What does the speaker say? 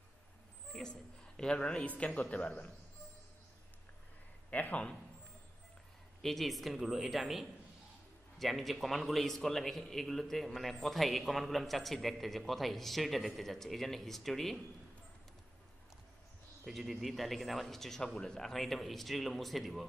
ঠিক আছে, এইভাবে আপনারা স্ক্যান করতে পারবেন। এখন এই যে স্ক্যানগুলো, এটা আমি যে কমান্ডগুলো ইউজ করলাম এগুলোতে মানে কোথায় এই কমান্ডগুলো আমি চাচ্ছি দেখতে, যে কোথায় হিস্টোরিটা দেখতে চাচ্ছি, এই জন্য হিস্টোরি তো যদি দিই তাহলে কিন্তু আমার হিস্টোরি সবগুলো আছে। এখন এটা হিস্টোরিগুলো মুছে দিব।